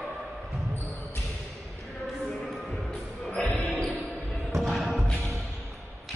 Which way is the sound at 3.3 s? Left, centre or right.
Centre.